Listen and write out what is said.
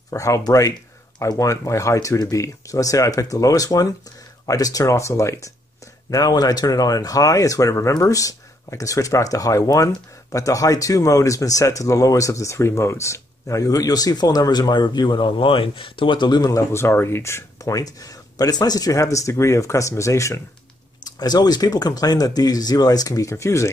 For how bright I want my High 2 to be. So let's say I pick the lowest one, I just turn off the light. Now when I turn it on in high, it's what it remembers. I can switch back to high 1, but the high 2 mode has been set to the lowest of the three modes. Now you'll see full numbers in my review and online to what the lumen levels are at each point, but it's nice that you have this degree of customization. As always, people complain that these ZebraLights can be confusing.